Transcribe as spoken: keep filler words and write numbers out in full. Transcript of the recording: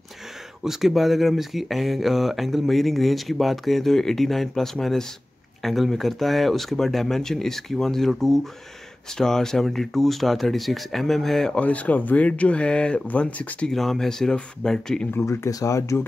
उसके बाद अगर हम इसकी angle measuring range की बात करें तो eighty nine plus minus angle में करता है। उसके बाद डायमेंशन इसकी one zero two star seventy two star thirty six mm है और इसका वेट जो है one sixty gram है सिर्फ बैटरी इंक्लूडेड के साथ, जो।